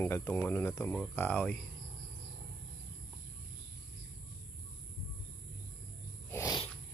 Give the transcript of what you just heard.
Tanggal tong ano na to, mga kahoy.